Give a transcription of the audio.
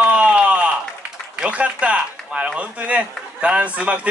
よかった。お前ら本当にね、ダンスうまくて。